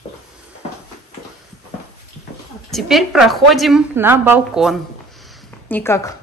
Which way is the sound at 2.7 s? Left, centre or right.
Centre.